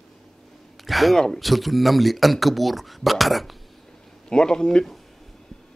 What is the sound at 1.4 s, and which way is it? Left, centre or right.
Speech, centre.